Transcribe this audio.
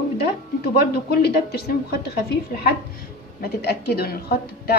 ده انتوا برضو كل ده بترسموا بخط خفيف لحد ما تتأكدوا ان الخط بتاع.